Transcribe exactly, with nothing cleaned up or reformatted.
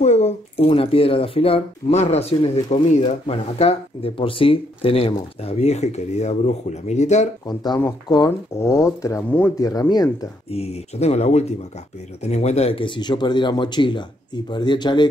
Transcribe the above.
Fuego, una piedra de afilar, más raciones de comida. Bueno, acá de por sí tenemos la vieja y querida brújula militar. Contamos con otra multiherramienta y yo tengo la última acá, pero ten en cuenta de que si yo perdí la mochila y perdí el chaleco,